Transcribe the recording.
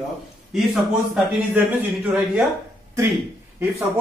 If suppose 13 is there means you need to write here 3. If suppose